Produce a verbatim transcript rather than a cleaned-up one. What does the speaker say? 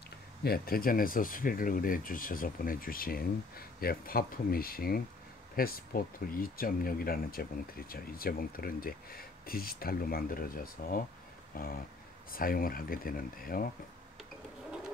예, 대전에서 수리를 의뢰해 주셔서 보내주신 예, 파프미싱 패스포트 이 점 영이라는 재봉틀이죠. 이 재봉틀은 이제 디지털로 만들어져서 어, 사용을 하게 되는데요.